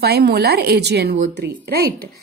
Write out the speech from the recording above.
molar AgNO3, right?